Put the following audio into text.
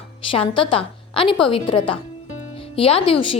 शांतता आणि पवित्रता. या दिवशी.